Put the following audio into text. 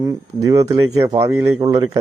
ജീവിതത്തിലേക്ക് ഭാവിയിലേക്കുള്ളൊരു.